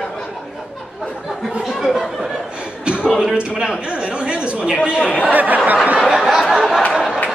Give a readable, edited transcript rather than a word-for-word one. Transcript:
All the nerds coming out like, oh, I don't have this one yet. Yeah.